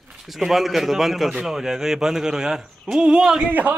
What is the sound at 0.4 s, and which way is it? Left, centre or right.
A man's voice, centre.